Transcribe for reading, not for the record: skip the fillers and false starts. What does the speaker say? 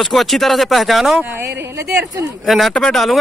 उसको अच्छी तरह से पहचानो। नेट पे डालूंगा।